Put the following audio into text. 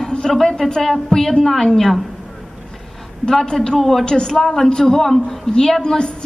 Зробити це поєднання 22 числа ланцюгом єдності.